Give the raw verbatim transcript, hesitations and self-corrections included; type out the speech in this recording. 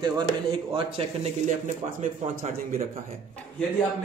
और मैंने एक और चेक करने के लिए अपने पास में फ़ोन चार्जिंग भी रखा है। यदि आप।